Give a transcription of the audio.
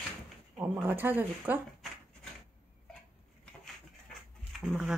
엄마가 찾아줄까? 엄마가.